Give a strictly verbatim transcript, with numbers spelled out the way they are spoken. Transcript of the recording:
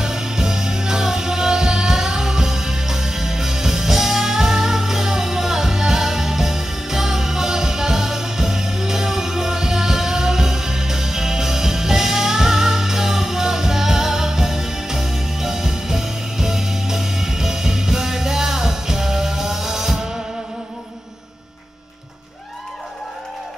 No more love. Love, no more love. No more love. No more love. Love, no more love. Burned out love.